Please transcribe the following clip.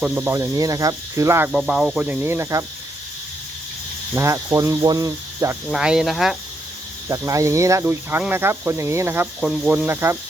คนเบาๆอย่างนี้นะครับ คือลากเบาๆคนอย่างนี้นะครับ นะฮะคนวนจากในนะฮะ จากในอย่างนี้นะดูอีกครั้งนะครับ คนอย่างนี้นะครับ คนวนนะครับ